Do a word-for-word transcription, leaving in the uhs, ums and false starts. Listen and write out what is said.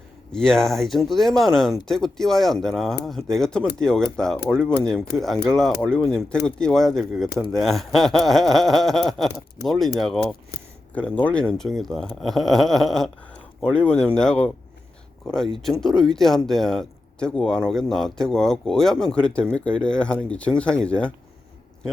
이야, 이 정도 되면은 대구 뛰어와야 안 되나? 내 같으면 뛰어오겠다. 올리브님, 그, 안 걸라? 올리브님, 대구 뛰어와야 될 것 같은데. 놀리냐고? 그래, 놀리는 중이다. 올리브님, 내하고, 그래, 이 정도로 위대한데 대구 안 오겠나? 대구 와갖고, 의하면 그래 됩니까? 이래 하는 게 정상이지.